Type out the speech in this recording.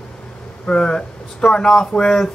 But starting off with,